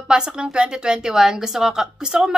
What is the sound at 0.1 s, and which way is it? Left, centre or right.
A woman's voice, right.